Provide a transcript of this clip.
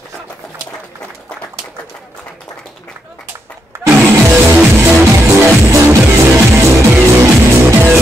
(no speech)